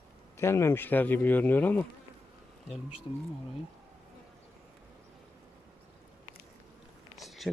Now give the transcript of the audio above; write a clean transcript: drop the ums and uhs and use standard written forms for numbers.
Delmemişler gibi görünüyor ama. Gelmiştim ama orayı.